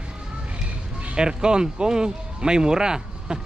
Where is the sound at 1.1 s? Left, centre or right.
Centre.